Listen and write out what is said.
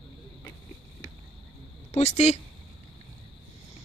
Pusti.